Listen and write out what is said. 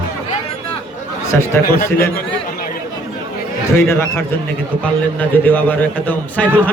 চেষ্টা করছিলেন ধৈর্য রাখার জন্য, কিন্তু পারলেন না। যদিও আবার একদম সাইফুল।